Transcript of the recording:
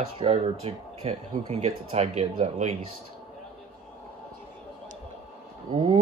Driver who can get to Ty Gibbs at least. Ooh.